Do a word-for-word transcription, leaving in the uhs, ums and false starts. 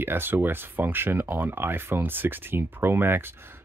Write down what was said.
S O S function on iPhone sixteen Pro Max.